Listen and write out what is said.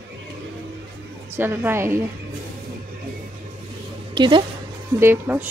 चल रहा है ये, किधर देख लो।